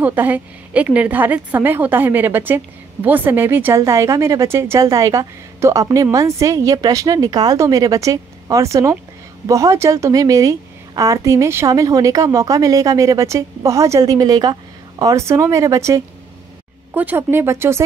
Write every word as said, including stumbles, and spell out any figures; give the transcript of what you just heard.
होता है, एक निर्धारित समय होता है मेरे बच्चे। वो समय भी जल्द आएगा मेरे बच्चे, जल्द आएगा। तो अपने मन से ये प्रश्न निकाल दो मेरे बच्चे। और सुनो, बहुत जल्द तुम्हें मेरी आरती में शामिल होने का मौका मिलेगा मेरे बच्चे, बहुत जल्दी मिलेगा। और सुनो मेरे बच्चे, कुछ अपने बच्चों से।